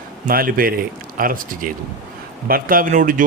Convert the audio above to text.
നാല് പേരെ അറസ്റ്റ് ചെയ്തു. ഭർത്താവിനോട്.